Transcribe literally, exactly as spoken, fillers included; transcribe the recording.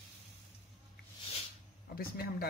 अब इसमें हम डाल।